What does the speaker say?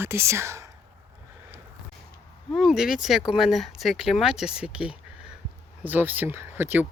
Дивіться, як у мене цей кліматіс, який зовсім хотів.